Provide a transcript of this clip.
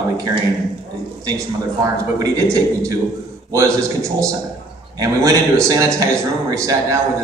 Probably carrying things from other farms. But what he did take me to was his control center. And we went into a sanitized room where he sat down with